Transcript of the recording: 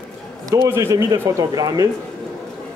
20.000 de fotograme.